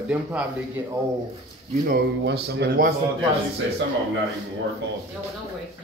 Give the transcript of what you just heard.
Them probably get old, you know, once the Yeah, she said some of them not even working. They were not working.